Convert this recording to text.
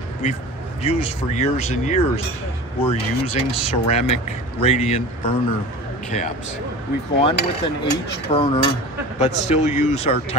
We've used for years and years, we're using ceramic radiant burner caps. We've gone with an H burner, but still use our